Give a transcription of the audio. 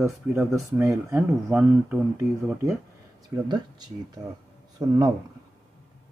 The speed of the snail, and 120 is what here speed of the cheetah. So now